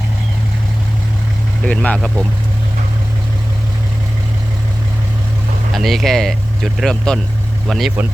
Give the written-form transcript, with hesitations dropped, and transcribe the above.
ลื่นมากครับผม อันนี้แค่จุดเริ่มต้น วันนี้ฝน